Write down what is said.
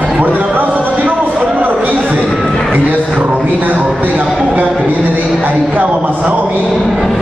Fuerte el aplauso, continuamos con el número 15. Ella es Romina Ortega Puga, que viene de Arikawa Masaomi.